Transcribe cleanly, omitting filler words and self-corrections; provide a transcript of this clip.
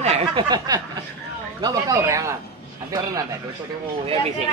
Enggak bakal orang lah. Nanti orang nadai tu tu ya bisi.